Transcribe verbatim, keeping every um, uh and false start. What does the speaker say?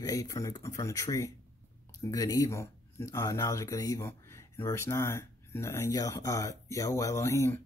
Ate from the from the tree, good and evil, uh, knowledge of good and evil. In verse nine, and Yah, uh, Yahuwah Elohim.